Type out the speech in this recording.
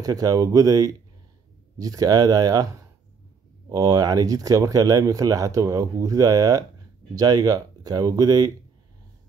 Kaawagoday jidka aadaya ah, oo yacni jidka markaa laamiga ka leexato wuxuu kugu ridayaa jayga Kaawagoday.